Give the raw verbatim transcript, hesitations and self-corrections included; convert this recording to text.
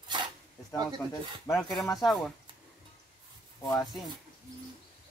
Estamos contentos. ¿Van a querer más agua? ¿O así?